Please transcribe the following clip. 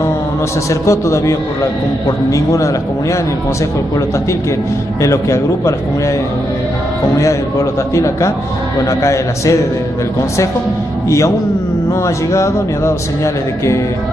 No se acercó todavía por ninguna de las comunidades, ni el Consejo del Pueblo Tastil, que es lo que agrupa las comunidades del pueblo Tastil acá. Bueno, acá es la sede del Consejo, y aún no ha llegado ni ha dado señales de que